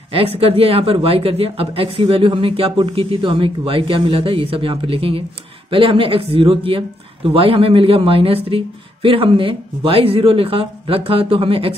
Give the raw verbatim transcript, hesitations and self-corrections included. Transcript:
X कर दिया, यहाँ पर वाई कर दिया। अब एक्स की वैल्यू हमने क्या पुट की थी तो हमें वाई क्या मिला था, ये सब यहाँ पर लिखेंगे। पहले हमने एक्स जीरो किया तो वाई हमें मिल गया माइनस थ्री, फिर हमने वाई जीरो लिखा रखा तो हमें एक्स।